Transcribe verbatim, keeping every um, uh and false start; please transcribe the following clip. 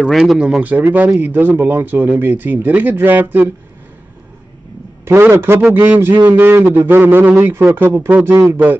Random amongst everybody. He doesn't belong to an N B A team. Did he get drafted? Played a couple games here and there in the developmental league for a couple pro teams, but